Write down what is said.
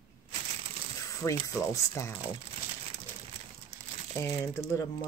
Free flow style. And the little